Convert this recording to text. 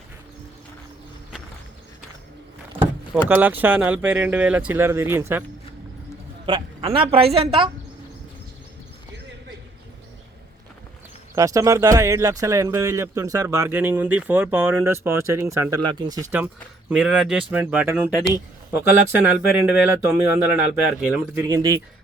1,42,000 చిల్లర తిరిగింది సార్. అన్న, ప్రైస్ ఎంత? కస్టమర్ ధర 7,80,000 చెప్తుంది సార్. బార్గెనింగ్ ఉంది. Four power windows, power steering, centre locking system, mirror adjustment button ఉంటుంది. 1,42,946 కిలోమీటర్ తిరిగింది.